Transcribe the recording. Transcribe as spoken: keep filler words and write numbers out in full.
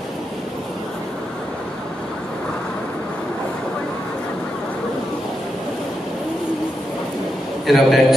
And now back.